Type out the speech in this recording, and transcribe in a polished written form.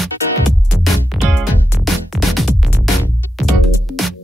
(no speech)